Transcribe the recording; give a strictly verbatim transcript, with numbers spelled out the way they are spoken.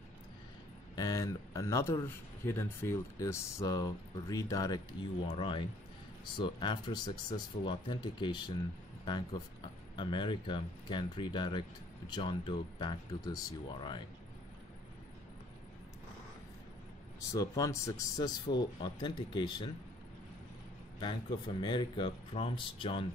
And another hidden field is uh, redirect U R I. So after successful authentication, Bank of America can redirect John Doe back to this U R I. So upon successful authentication, Bank of America prompts John